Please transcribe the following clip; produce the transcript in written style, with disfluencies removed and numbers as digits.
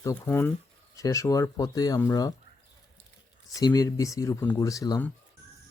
তখন শেষ হওয়ার পথে আমরা সিমের বিচি রোপণ করেছিলাম।